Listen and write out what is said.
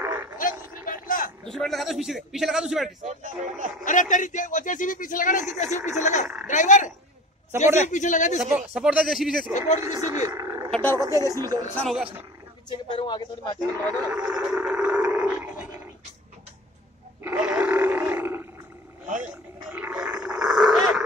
अरे दूसरी बैटरी ला, दूसरी बैटरी लगा दो, पीछे पीछे लगा दूसरी बैटरी। अरे तेरी जेसीबी पीछे लगा ना, इसकी जेसीबी पीछे लगा। ड्राइवर सपोर्ट पीछे लगा दे, सपोर्ट दे जेसीबी से इसको, सपोर्ट दे जेसीबी। खड्डा कर दिया जेसीबी से, नुकसान हो गया उसका। पीछे के पैरों आगे थोड़ी माटी निकलवा दो ना।